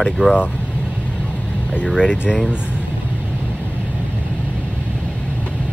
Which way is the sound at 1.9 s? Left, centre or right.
Centre.